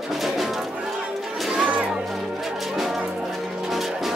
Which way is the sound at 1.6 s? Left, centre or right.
Right.